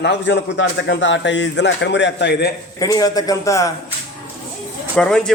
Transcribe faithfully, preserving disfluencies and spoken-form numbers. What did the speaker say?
ನಾಲ್ಕು ಜನ ಕೂತಾಡ್ತಕ್ಕಂಥ ಆಟ ಈ ದಿನ ಕಣ್ಮರೆ ಆಗ್ತಾ ಇದೆ. ಕಣಿ ಹೇಳ್ತಕ್ಕಂಥ ಕೊರವಂಜಿ.